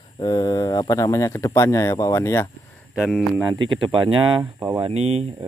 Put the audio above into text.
Apa namanya, kedepannya ya Pak Wani ya. Dan nanti kedepannya Pak Wani.